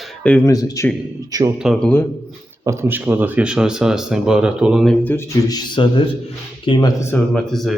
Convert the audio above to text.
Evimiz iki otaqlı, 60 kvadrat yaşayış sahəsindən ibarət olan evdir. Giriş hissədir. Qiyməti isə, hörmətli izləyicilər.